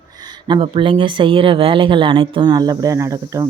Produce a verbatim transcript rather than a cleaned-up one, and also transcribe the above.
நம்ம பிள்ளைங்க செய்கிற வேலைகள் அனைத்தும் நல்லபடியாக நடக்கட்டும்.